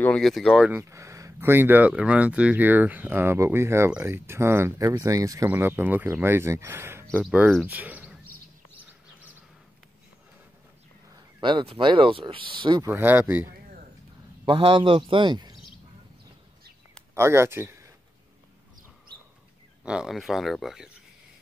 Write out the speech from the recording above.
We're going to get the garden cleaned up and running through here, but we have a ton. Everything is coming up and looking amazing. The birds. Man, the tomatoes are super happy. Behind the thing. I got you. All right, let me find our bucket.